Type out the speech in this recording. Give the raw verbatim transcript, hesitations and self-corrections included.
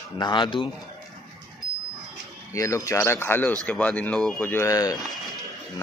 नहा दूँ, ये लोग चारा खा ले, उसके बाद इन लोगों को जो है।